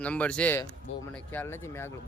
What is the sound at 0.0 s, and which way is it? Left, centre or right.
Speech, centre.